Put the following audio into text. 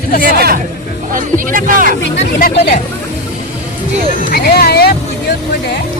নিকিতা কৈ দে। ভিডিঅ'ত কৈ দে।